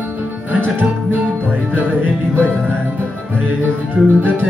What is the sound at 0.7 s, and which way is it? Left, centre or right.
Music, right.